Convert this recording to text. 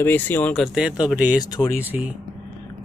जब AC on करते हैं तब रेस थोड़ी सी।